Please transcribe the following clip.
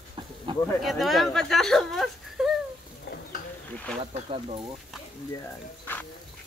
Que te van a pasar vos. Y te va tocando a vos. Ya.